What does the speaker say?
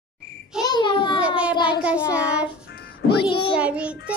Hepinize merhaba arkadaşlar. Bugün sizlerle birlikte.